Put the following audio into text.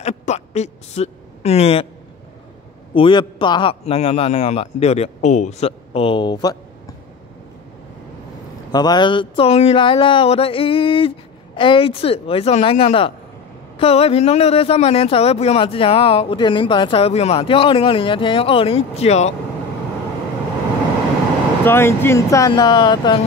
110年5月8号，南港站6点55分。好吧，终于来了，我的1A 次回送南港的客委屏东6队300年彩绘普悠玛自强号5.0版的彩绘普悠玛，天用2020年，天用2019，终于进站了，真。